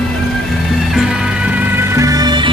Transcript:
(no speech)